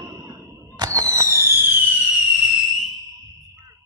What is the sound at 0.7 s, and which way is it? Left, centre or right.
Fireworks, right.